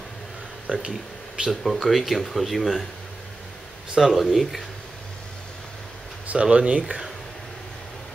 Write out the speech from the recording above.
Taki przed pokoikiem wchodzimy w salonik. Salonik.